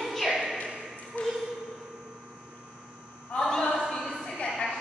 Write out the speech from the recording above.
Here. Almost, you just took an extra.